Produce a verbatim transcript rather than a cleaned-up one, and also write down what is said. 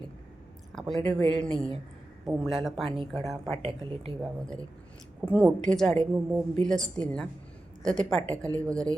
आपल्याकडे वेळ नाही आहे, बोंबलाला पाणी काढा, पाट्याखाली ठेवा वगैरे. खूप मोठे जाडे बोंबील असतील ना, तर ते पाट्याखाली वगैरे.